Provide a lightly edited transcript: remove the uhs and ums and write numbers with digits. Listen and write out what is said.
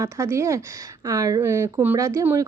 মাথা দিয়ে আর কুমড়া দিয়ে মুড়ি।